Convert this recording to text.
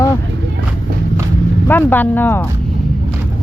Npaj npas no.